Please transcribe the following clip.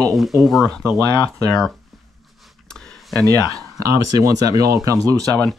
Over the lath there. And yeah, obviously once that all comes loose, Evan.